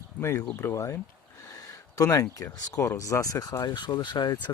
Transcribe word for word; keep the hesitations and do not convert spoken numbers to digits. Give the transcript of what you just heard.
Ми їх обриваємо. Тоненьке скоро засихає, що лишається.